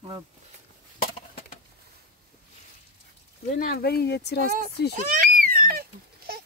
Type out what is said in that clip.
بنم ولی یه چی راست کسی شد.